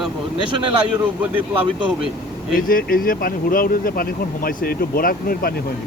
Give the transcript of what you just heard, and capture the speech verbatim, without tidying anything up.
National হাইওয়ের উপর দিয়ে প্লাবিত হবে। এই যে এই যে পানী হুৰাহুৰে যে পানীখন সোমাইছে, এইটো বৰাক নৈৰ পানী হয় নেকি?